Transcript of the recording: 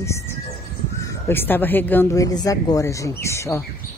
Eu estava regando eles agora, gente, ó.